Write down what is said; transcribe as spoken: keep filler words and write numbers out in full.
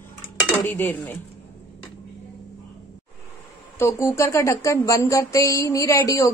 थोड़ी देर में। तो कुकर का ढक्कन बंद करते ही नहीं रेडी हो।